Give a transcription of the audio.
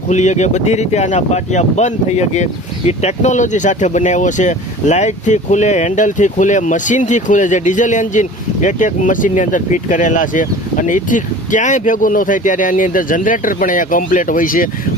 ખુલી શકે, બધી રીતે આના પાટિયા બંધ થઈ શકે. એ ટેકનોલોજી સાથે બનાવ્યો છે. લાઇટથી ખુલે, હેન્ડલથી ખુલે, મશીનથી ખુલે છે. ડીઝલ એન્જિન એક એક મશીનની અંદર ફિટ કરેલા છે અને એથી ક્યાંય ભેગું ન થાય ત્યારે આની અંદર જનરેટર પણ અહીંયા કમ્પ્લીટ હોય છે.